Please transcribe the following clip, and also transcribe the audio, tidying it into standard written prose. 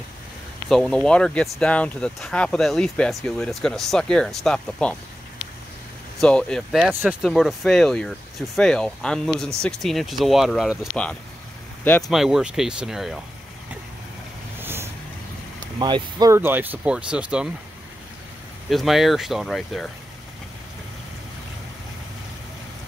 So when the water gets down to the top of that leaf basket lid, it's going to suck air and stop the pump. So if that system were to fail, I'm losing 16 inches of water out of this pond. That's my worst case scenario. My third life support system is my air stone right there.